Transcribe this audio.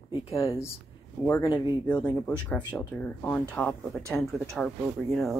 Because we're going to be building a bushcraft shelter on top of a tent with a tarp over, you know,